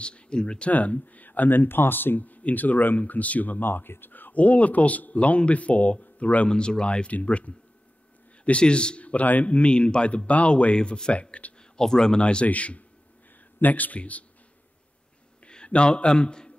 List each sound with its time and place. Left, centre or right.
0.0 s speech: left
0.7 s speech: left
3.0 s speech: left
4.3 s speech: left
6.5 s speech: left
9.7 s speech: left
11.7 s speech: centre
12.2 s speech: left
12.4 s speech: left
15.4 s a man's voice: left